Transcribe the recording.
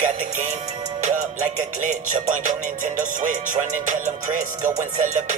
Got the game up like a glitch up on your Nintendo Switch. Run and tell them Chris, go and sell a.